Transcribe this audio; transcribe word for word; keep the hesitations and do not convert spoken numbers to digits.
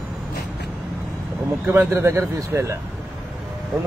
ఒక ముఖ్యమంత్రి దగ్గర తీసుకెళ్ళా. రెండు.